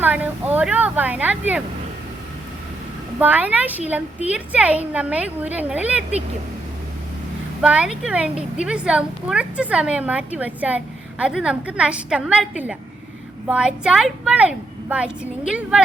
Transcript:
ആണ് ഓരോ വായനാ ദിനവും. വായനാശീലം തീർച്ചയായും നമ്മെ ഉയരങ്ങളിൽ എത്തിക്കും. വായനയ്ക്ക് വേണ്ടി ദിവസവും കുറച്ച് സമയം മാറ്റിവെച്ചാൽ അത് നമുക്ക് നഷ്ടം വരത്തില്ല. വായിച്ചാൽ വളരും, വായിച്ചില്ലെങ്കിൽ വളരും.